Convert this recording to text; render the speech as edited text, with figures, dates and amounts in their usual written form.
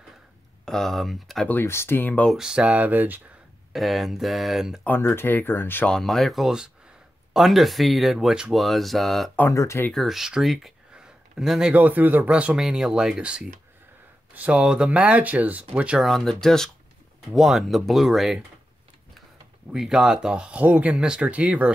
I believe Steamboat, Savage, and then Undertaker and Shawn Michaels. Undefeated, which was Undertaker's streak. And then they go through the WrestleMania Legacy. So the matches, which are on the disc 1, the Blu-ray, we got the Hogan Mr. T versus.